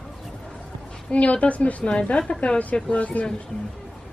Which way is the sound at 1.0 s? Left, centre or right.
Left.